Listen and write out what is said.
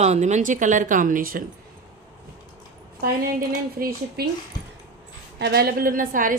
బాగుంది, మంచి colour combination. 599 free shipping. Available ఉన్న శారీస్.